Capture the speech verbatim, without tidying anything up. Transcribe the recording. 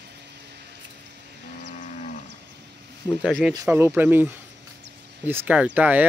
Muita gente falou pra mim descartar ela.